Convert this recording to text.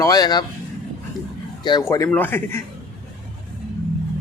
ร้อยครับ แก่ขวดเอ็มร้อย